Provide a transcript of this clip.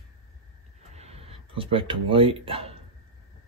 Goes back to white.